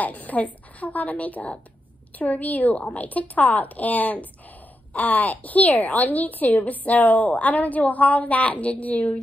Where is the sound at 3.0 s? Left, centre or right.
Left.